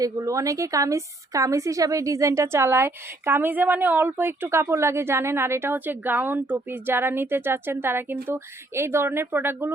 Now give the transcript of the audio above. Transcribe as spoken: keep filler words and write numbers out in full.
এগুলো অনেকে কামিজ কামিজ হিসাবে ডিজাইনটা চালায়। কামিজে মানে অল্প একটু কাপড় লাগে জানেন। আর এটা হচ্ছে গাউন টুপিস। যারা নিতে চাচ্ছেন তারা কিন্তু এই ধরনের প্রোডাক্টগুলো।